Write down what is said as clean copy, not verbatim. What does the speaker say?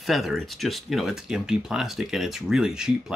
Feather. It's just, you know, it's empty plastic, and it's really cheap plastic.